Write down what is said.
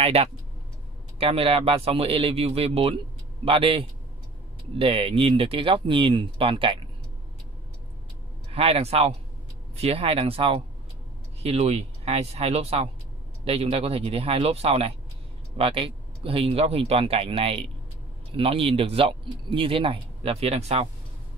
Cài đặt camera 360 Eleview V4 3D để nhìn được cái góc nhìn toàn cảnh hai đằng sau, phía hai đằng sau khi lùi hai lốp sau. Đây chúng ta có thể nhìn thấy hai lốp sau này, và cái góc hình toàn cảnh này nó nhìn được rộng như thế này ra phía đằng sau.